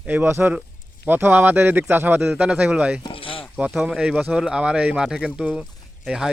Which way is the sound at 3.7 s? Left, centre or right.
Centre.